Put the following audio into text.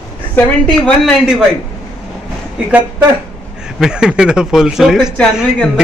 7195, 71 With full sleeve. 95 के अंदर।